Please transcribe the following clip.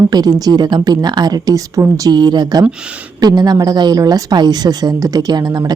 പെരുംജീരകം, പിന്നെ 1/2 ടീസ്പൂൺ ജീരകം, പിന്നെ നമ്മുടെ കയ്യിലുള്ള സ്പൈസസ് എന്തൊക്കെയാണ് നമ്മുടെ